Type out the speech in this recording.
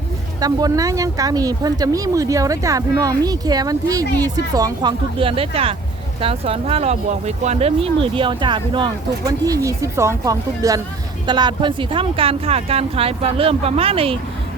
ตำบลนายังกานี่เพิ่นจะมีมือเดียวนะจ้าพี่น้องมีแค่วันที่ 22 ของทุกเดือนเด้อจ้าสาวสอนผ้ารอบอกไว้ก่อนเด้อมีมือเดียวจ้าพี่น้องทุกวันที่ 22 ของทุกเดือน ตลาดเพิ่นสิทำการค้าการขายเริ่มประมาณใน